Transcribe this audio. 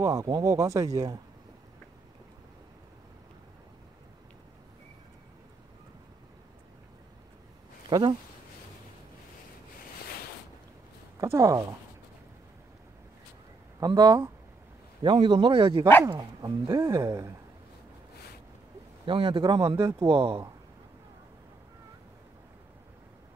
와, 공화 보고 가자 이제. 가자. 가자. 간다. 야옹이도 놀아야지. 가자. 안 돼. 야옹이한테 그러면 안 돼. 뚜아.